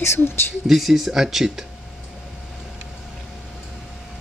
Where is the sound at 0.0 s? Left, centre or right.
Left.